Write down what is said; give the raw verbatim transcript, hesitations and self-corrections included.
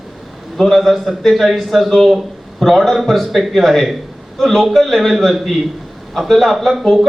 दोन हजार सत्तेचाळीसचा जो ब्रॉडर पर्स्पेक्टिव्ह आहे, तो लोकल लेवलवरती आपल्याला आपला कोकण.